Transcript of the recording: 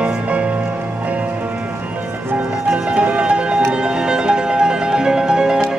(no speech)